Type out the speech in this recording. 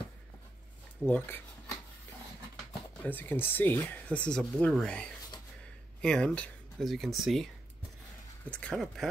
look. As you can see, this is a Blu-ray. And, as you can see, it's kind of